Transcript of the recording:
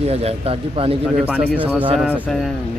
किया जाए ताकि पानी की व्यवस्था की समस्या से।